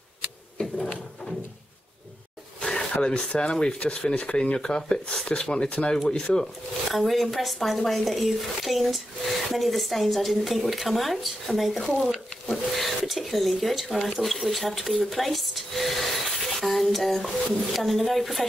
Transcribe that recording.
Hello, Mr. Turner. We've just finished cleaning your carpets. Just wanted to know what you thought. I'm really impressed by the way that you've cleaned many of the stains I didn't think would come out and made the hall look particularly good where I thought it would have to be replaced, and done in a very professional